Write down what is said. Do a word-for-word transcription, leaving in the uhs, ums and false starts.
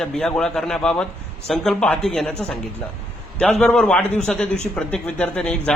बिया गोळा करण्याबाबत संकल्प हाती घेण्याचं सांगितलं. त्याचबरोबर वाढदिवसाच्या दिवशी प्रत्येक विद्यार्थ्याने एक झाड.